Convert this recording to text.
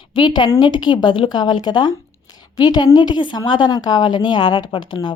వీటన్నిటికీ బదులు కావాలి కదా, వీటన్నిటికీ సమాధానం కావాలని ఆరాటపడుతున్నావు.